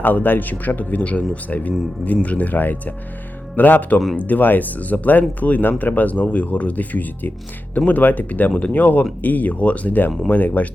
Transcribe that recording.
Але далі, чим початок, він вже, ну все, він вже не грається. Раптом девайс заплентили, нам треба знову його роздефюзити. Тому давайте підемо до нього і його знайдемо. У мене, як бачите,